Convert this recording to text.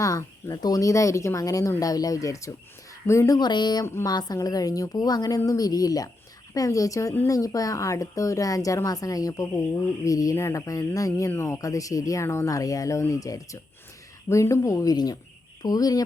തോന്നിയതായിരിക്കും, അങ്ങനെയൊന്നും ഉണ്ടാവില്ല വിചാരിച്ചു. വീണ്ടും കുറേ മാസങ്ങൾ കഴിഞ്ഞു, പൂവ് അങ്ങനെയൊന്നും വിരിയില്ല. അപ്പോൾ ഞാൻ വിചാരിച്ചു ഇന്ന് ഇനിയിപ്പോൾ അടുത്ത ഒരു 5-6 മാസം കഴിഞ്ഞപ്പോൾ പൂവ് വിരിയണ കണ്ടപ്പോൾ എന്നാൽ ഇനി ഒന്ന് നോക്കാം, അത് ശരിയാണോ എന്നറിയാലോ എന്ന് വിചാരിച്ചു. വീണ്ടും പൂവ് വിരിഞ്ഞു. പൂവ് വിരിഞ്ഞപ്പോൾ.